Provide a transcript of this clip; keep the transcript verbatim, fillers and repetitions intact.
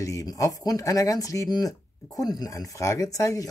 Lieben, aufgrund einer ganz lieben Kundenanfrage zeige ich